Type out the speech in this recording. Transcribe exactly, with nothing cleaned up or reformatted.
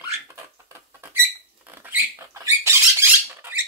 (no speech)